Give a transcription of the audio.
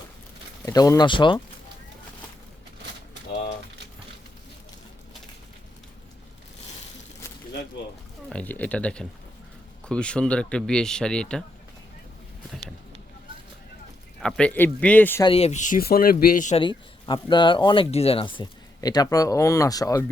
এটা ওড়না সহ। এই যে এটা দেখেন, খুবই সুন্দর একটা বিয়ের শাড়ি। এটা দেখেন আপনি, এই বিয়ের শাড়ি, শিফনের বিয়ের শাড়ি আপনার অনেক ডিজাইন আছে। এটা আপনার ওড়না সহ।